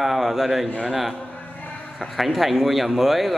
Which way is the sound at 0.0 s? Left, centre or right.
Centre.